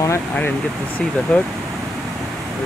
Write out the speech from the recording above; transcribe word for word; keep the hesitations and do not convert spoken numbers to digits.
On it, I didn't get to see the hook.